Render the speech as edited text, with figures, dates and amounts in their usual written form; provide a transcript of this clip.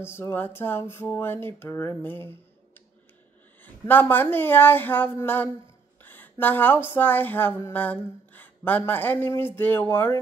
Nanso atamfo ani bere me. Na money I have none, na house I have none, but my enemies, they worry.